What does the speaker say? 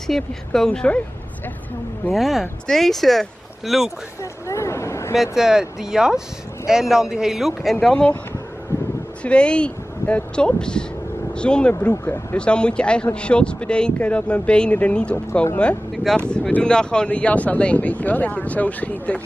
Die heb je gekozen hoor. Het is echt heel mooi. Ja. Deze look met die jas en dan die hele look en dan nog twee tops zonder broeken. Dus dan moet je eigenlijk shots bedenken dat mijn benen er niet op komen. Ik dacht, we doen dan gewoon de jas alleen, weet je wel? Dat je het zo schiet. Dat je